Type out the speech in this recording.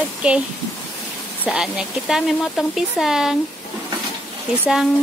Oke, saatnya kita memotong pisang. Pisang.